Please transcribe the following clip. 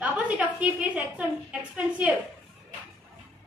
The opposite of cheap is expensive.